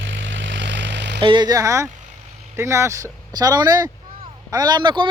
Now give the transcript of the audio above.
এই যে, হ্যাঁ, ঠিক না সারামণি? আরে আমরা কবে।